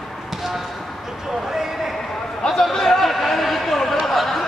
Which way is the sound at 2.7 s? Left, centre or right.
Centre.